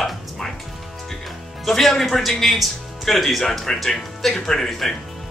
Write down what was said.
It's Mike. He's a good guy. So if you have any printing needs, go to Designs Printing. They can print anything.